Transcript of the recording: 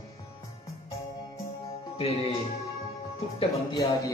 ಪ್ರೇರೆ, ಪುಟ್ಟ ಮಂದಿಯಾಗಿ.